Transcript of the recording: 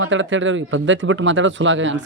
ಮಾತಾಡತ್ತೆ ಹೇಳ್ರಿ ಅವ್ರಿಗೆ. ಪದ್ಧತಿ ಬಿಟ್ಟು ಮಾತಾಡೋದು ಸುಲಭ.